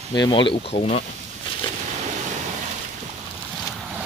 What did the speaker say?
Me and my little corner.